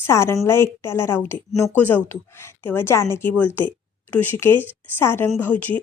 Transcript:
सारंगला एकट्याला राहू दे, नको जाऊ तू. तेव्हा जानकी बोलते, ऋषिकेश, सारंग भाऊजी.